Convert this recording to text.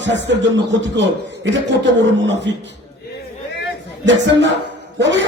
স্বাস্থ্যের জন্য ক্ষতিকর। এটা কত বড় মুনাফিক, দেখছেন না?